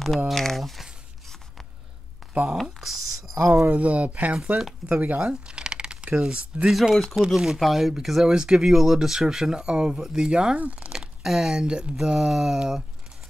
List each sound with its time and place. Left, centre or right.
0.3 s speech: centre
2.5 s speech: centre
3.3 s speech: right
3.6 s speech: right
5.3 s a sound: centre
6.1 s speech: centre
6.7 s speech: centre
10.6 s speech: right
10.9 s speech: centre